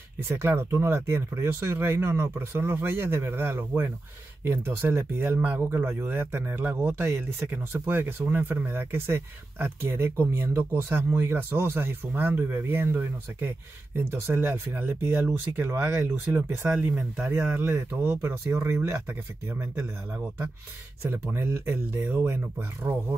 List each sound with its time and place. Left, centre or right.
0.4 s speech: right
16.6 s speech: right
21.0 s speech: right
22.9 s speech: right